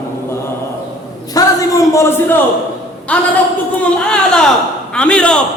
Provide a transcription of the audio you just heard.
সারা জীবন বলেছিল আনা রব্বুকুমুল আলা, আমি রব।